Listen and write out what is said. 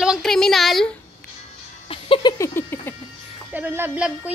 Dalawang kriminal. Pero love love ko.